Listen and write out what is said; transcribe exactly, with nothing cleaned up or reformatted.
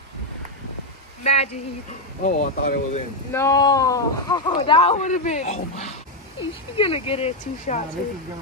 Imagine he. Oh, I thought it was in. No, that would have been. Oh my. He's gonna get it two shots. Nah, this is gonna.